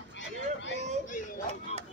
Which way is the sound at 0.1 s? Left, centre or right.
Left.